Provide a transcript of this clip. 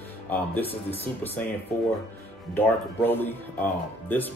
This is the Super Saiyan 4 Dark Broly. This